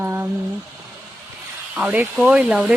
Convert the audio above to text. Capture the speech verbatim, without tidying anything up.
அப்படியே கோயில் அப்படியே.